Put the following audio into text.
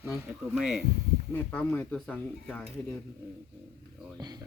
ไอ้ตัวแม่ แม่ปั๊มใหม่ตัวสั่งจ่ายให้เดิน เออเออโอ้ย.